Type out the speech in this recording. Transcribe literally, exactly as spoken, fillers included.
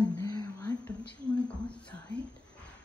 In there, what? Don't you wanna go outside?